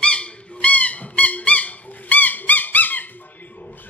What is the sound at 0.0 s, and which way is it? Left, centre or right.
Music, left.